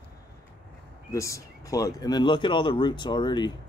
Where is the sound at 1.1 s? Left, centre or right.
Centre.